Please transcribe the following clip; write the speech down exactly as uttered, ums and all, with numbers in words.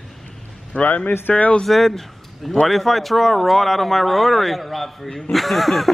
Right, Mister L Z? What if I throw a rod out of my rotary? I got a rod for you.